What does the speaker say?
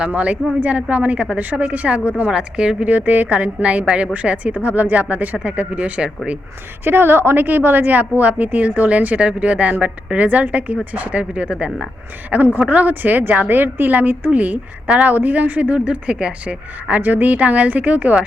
আসসালামু আলাইকুম, আমি জান্নাত প্রামাণিক, আপনাদের সবাইকে স্বাগত আমার আজকের ভিডিওতে। কারেন্ট নাই, বাইরে বসে আছি, তো ভাবলাম যে আপনাদের সাথে একটা ভিডিও শেয়ার করি। সেটা হলো, অনেকেই বলে যে আপু আপনি তিল তোলেন সেটার ভিডিও দেন, বাট রেজাল্টটা কি হচ্ছে সেটার ভিডিও তো দেন না। এখন ঘটনা হচ্ছে, যাদের তিল আমি তুলি তারা অধিকাংশই দূর দূর থেকে আসে, আর যদি টাঙ্গাইল থেকেও কেউ আসে।